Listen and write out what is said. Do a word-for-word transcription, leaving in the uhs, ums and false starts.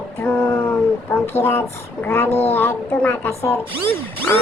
একদম পঙ্খিরাজ ঘোড়া নিয়ে একদম আকাশের।